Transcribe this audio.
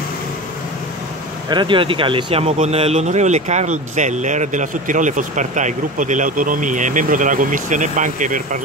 Radio Radicale, siamo con l'onorevole Karl Zeller della Südtiroler Volkspartei, gruppo delle autonomie, membro della Commissione Banche, per parlare.